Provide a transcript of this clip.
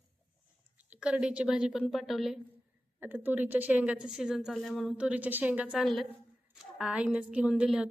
करडीची भाजी पण पाठवले. आता तुरीच्या शेंगाचं सीझन चालू आहे म्हणून तुरीच्या शेंगाच आणल्यात, आईनेच घेऊन दिल्या होत्या.